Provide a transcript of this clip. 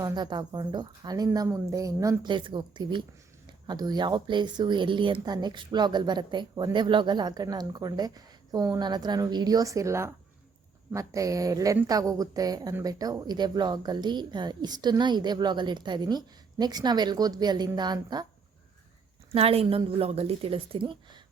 ಅಂತ ತಗೊಂಡು ಅಲ್ಲಿಂದ ಮುಂದೆ ಇನ್ನೊಂದು ಪ್ಲೇಸ್ಗೆ ಹೋಗ್ತೀವಿ. ಅದು ಯಾವ ಪ್ಲೇಸು, ಎಲ್ಲಿ ಅಂತ ನೆಕ್ಸ್ಟ್ ವ್ಲಾಗಲ್ಲಿ ಬರುತ್ತೆ. ಒಂದೇ ವ್ಲಾಗಲ್ಲಿ ಹಾಕೋಣ ಅಂದ್ಕೊಂಡೆ. ಸೊ ನನ್ನ ಹತ್ರನೂ ವೀಡಿಯೋಸ್ ಇಲ್ಲ, ಮತ್ತು ಲೆಂತ್ ಆಗೋಗುತ್ತೆ ಅಂದ್ಬಿಟ್ಟು ಇದೇ ವ್ಲಾಗಲ್ಲಿ ಇಷ್ಟನ್ನು ಇದೇ ವ್ಲಾಗಲ್ಲಿ ಇಡ್ತಾಯಿದ್ದೀನಿ. ನೆಕ್ಸ್ಟ್ ನಾವು ಎಲ್ಲಿಗೋದ್ವಿ ಅಲ್ಲಿಂದ ಅಂತ ನಾಳೆ ಇನ್ನೊಂದು ವ್ಲಾಗಲ್ಲಿ ತಿಳಿಸ್ತೀನಿ.